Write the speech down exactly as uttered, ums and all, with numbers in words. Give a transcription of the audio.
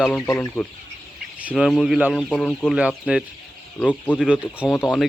লালন পালন করি। সোনার মুরগি লালন পালন করলে আপনার রোগ প্রতিরোধ ক্ষমতা অনেক।